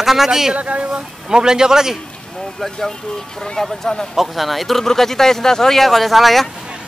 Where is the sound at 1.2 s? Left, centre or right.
Centre.